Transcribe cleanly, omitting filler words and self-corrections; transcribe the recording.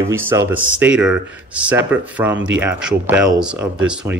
We sell the stator separate from the actual bells of this 20.